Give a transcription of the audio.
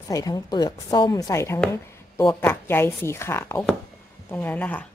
ใส่ทั้งเปลือกส้มใส่ทั้งตัวกากใยสีขาว ตรงนั้นนะคะ